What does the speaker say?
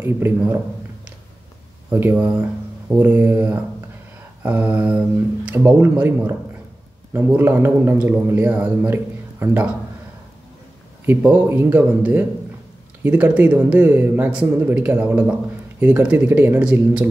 இப்படி மாறும். ஓகேவா? ஒரு பவுல் மாதிரி மாறும். நம்ம ஊரில் அன்னகுண்டான்னு சொல்லுவாங்க இல்லையா, அது மாதிரி அண்டா. இப்போது இங்கே வந்து இதுக்கடுத்து இது வந்து மேக்ஸிமம் வந்து வெடிக்காது, அவ்வளோதான். இதுக்கடுத்து இதுக்கிட்ட எனர்ஜி இல்லைன்னு சொல்லுவாங்க.